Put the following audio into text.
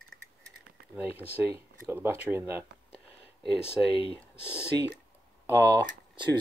And there you can see you've got the battery in there. It's a CR205